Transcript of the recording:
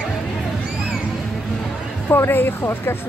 Pobre hijos, qué.